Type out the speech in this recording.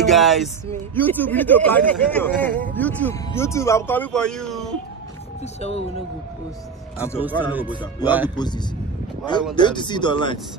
Guys. YouTube, you need to buy this picture. YouTube, I'm coming for you. Picture wey we no go post. I'm posting it. You have to post this. They need to see it online.